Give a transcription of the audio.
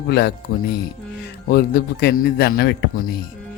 లాక్కుని ఒరిదుబ్బుకన్నీ దండ పెట్టుకుని.